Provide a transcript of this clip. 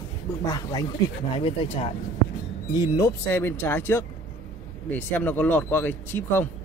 Bước 3, đánh kịch máy bên tay trái. Nhìn lốp xe bên trái trước để xem nó có lọt qua cái chip không.